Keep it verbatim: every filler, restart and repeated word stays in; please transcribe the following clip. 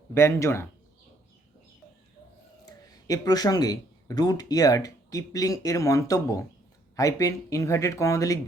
ব্যঞ্জনা। এ প্রসঙ্গে Rudyard Kipling এর মন্তব্য, হাইপেন ইনভার্টেড কমাতে লিখবে।